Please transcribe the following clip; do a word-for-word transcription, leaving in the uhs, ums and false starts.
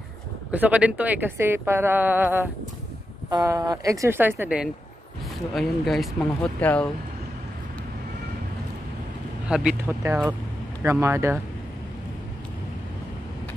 Gusto ko din to eh kasi para uh, exercise na din. So ayan guys, mga hotel. Habit Hotel, Ramada.